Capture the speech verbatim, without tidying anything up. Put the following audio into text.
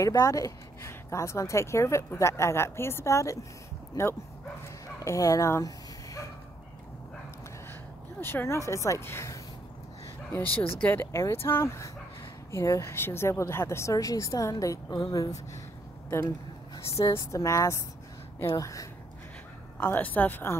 About it. God's gonna take care of it. We got, I got peace about it. Nope. And, um, you know, sure enough, it's like, you know, she was good every time. You know, she was able to have the surgeries done. They removed the cyst, the mass, you know, all that stuff. Um,